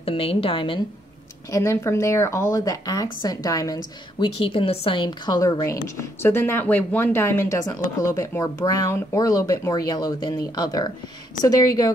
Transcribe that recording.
The main diamond. And then from there, all of the accent diamonds we keep in the same color range. So then that way one diamond doesn't look a little bit more brown or a little bit more yellow than the other. So there you go.